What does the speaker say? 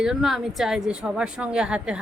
এই জন্য আমি চাই যে সবার সঙ্গে হাতে।